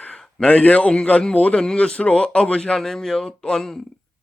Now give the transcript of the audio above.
나에게 온갖 모든 것으로 아버지 하나님이여 또한.